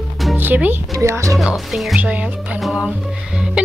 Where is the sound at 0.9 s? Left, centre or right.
Right.